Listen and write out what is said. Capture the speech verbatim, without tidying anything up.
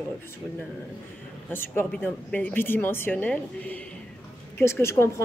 sur une, un support bidimensionnel. Qu'est-ce que je comprends?